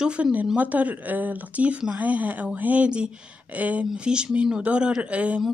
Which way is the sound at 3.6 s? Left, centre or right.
Right.